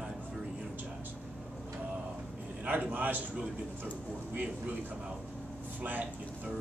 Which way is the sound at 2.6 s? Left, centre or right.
Right.